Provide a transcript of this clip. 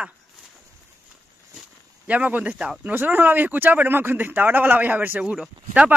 Ya me ha contestado. Nosotros no lo habéis escuchado, pero me ha contestado. Ahora la vais a ver seguro. Tapa.